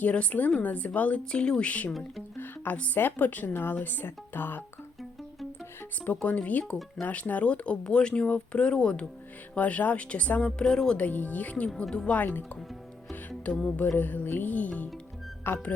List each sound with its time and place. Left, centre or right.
0.0 s speech: centre
1.9 s speech: centre
2.4 s speech: left
6.2 s speech: left
10.6 s speech: centre
11.0 s speech: left
12.2 s speech: left
13.5 s speech: centre
13.9 s speech: left